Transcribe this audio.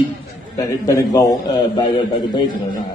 Ben ik wel bij de betere. Nou,